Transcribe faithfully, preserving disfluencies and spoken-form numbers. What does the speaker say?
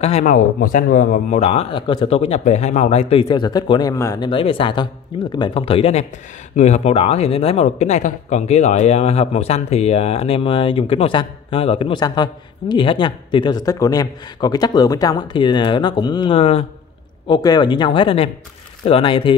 Có hai màu, màu xanh và màu đỏ, là cơ sở tôi có nhập về hai màu này, tùy theo sở thích của anh em mà anh em lấy về xài thôi, giống như cái mệnh phong thủy đó anh em. Người hợp màu đỏ thì anh em lấy màu kính này thôi, còn cái loại hợp màu xanh thì anh em dùng kính màu xanh, loại kính màu xanh thôi, không gì hết nha, tùy theo sở thích của anh em. Còn cái chất lượng bên trong á, thì nó cũng ok và như nhau hết anh em. Cái loại này thì.